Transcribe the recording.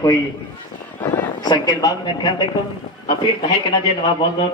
कोई संकेत बांग मेनखान देखो अपील तहे कना जे नवा बॉल दो।